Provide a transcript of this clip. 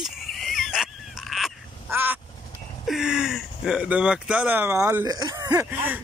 ده مقتلة يا معلم.